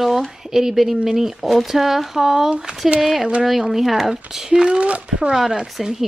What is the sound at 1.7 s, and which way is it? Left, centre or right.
Speech, centre.